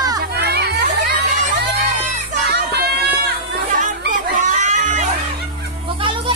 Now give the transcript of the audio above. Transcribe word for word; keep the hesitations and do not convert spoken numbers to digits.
Buka lu.